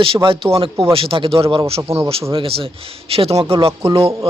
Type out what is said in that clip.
সে ভাই তো অনেক প্রবাসী থাকে, 10-12 বছর 15 বছর হয়ে গেছে, সে তোমাকে লক করলো।